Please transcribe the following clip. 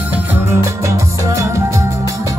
Ko'rinmasdan.